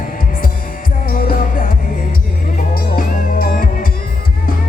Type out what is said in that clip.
สั่นเจ้ารับได้บ่